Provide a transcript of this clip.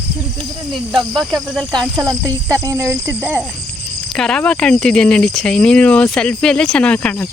ತಿರುಗಿದ್ರೆ ನೀನು ಡಬ್ಬ ಕ್ಯಾಮ್ರದಲ್ಲಿ ಕಾಣಿಸಲ್ಲ ಅಂತ ಈಗ ತಾನೇ ಏನು ಹೇಳ್ತಿದ್ದೆ. ಖರಾಬಾಗಿ ಕಾಣ್ತಿದ್ಯಾ ನಡಿ ಚೈ, ನೀನು ಸೆಲ್ಫಿಯಲ್ಲೇ ಚೆನ್ನಾಗಿ ಕಾಣುತ್ತೆ.